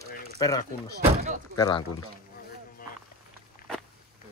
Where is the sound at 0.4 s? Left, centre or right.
Centre.